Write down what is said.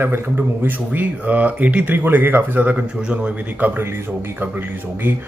Welcome to movie Shuvi. 83 को लेके काफ़ी ज़्यादा कंफ्यूजन हुई हुई थी, कब रिलीज होगी, कब रिलीज होगी।